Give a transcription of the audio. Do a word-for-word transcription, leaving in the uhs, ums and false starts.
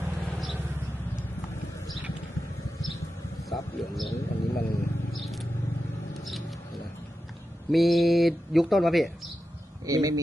ซับเหลืองล้นอันนี้มัน มียุคต้นวะพี่ เอไม่มี